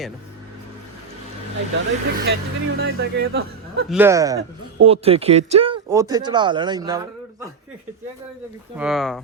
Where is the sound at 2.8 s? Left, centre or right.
Right.